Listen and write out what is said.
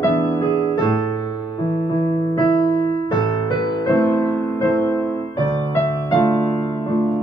(no speech)